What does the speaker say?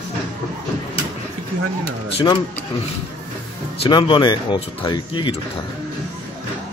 큐티 한이는 알아요. 지난번에 좋다. 이거 끼기 좋다.